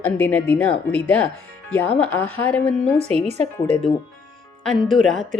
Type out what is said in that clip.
ಅಂದಿನ ದಿನ ಉಳಿದ ಯಾವ ಆಹಾರವನ್ನೂ ಸೇವಿಸಕೂಡದು. ಅಂದು ರಾತ್ರಿ.